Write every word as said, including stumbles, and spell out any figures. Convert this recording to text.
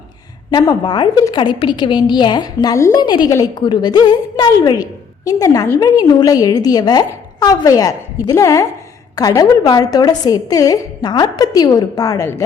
நம்ம வாழ்வில் கடைபிடிக்க வேண்டிய நல்ல நெறிகளை கூறுவது நல்வழி. இந்த நல்வழி நூலை எழுதியவர் ஔவையார். இதுல கடவுள் வாழ்த்தோட சேர்த்து நாற்பத்தி ஒரு பாடல்கள்.